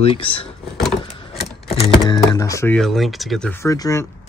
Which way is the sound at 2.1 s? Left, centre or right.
Centre.